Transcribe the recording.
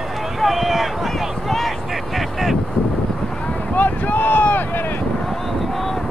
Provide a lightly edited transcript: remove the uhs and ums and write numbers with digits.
Come on, John!